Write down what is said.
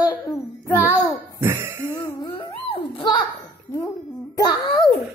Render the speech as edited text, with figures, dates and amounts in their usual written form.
No.